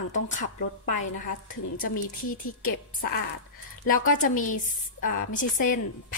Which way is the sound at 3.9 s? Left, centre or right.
Left.